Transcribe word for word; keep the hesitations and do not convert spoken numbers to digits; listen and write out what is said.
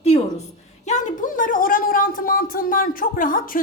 diyoruz. Yani bunları oran orantı mantığından çok rahat çözebilirsiniz.